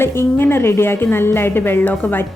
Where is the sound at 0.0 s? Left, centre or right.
Left.